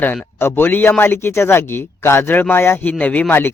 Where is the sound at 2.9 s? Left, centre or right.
Left.